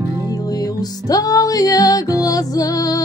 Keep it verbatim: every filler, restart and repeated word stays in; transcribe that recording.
Милые усталые глаза.